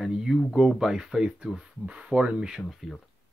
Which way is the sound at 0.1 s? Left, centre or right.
Centre.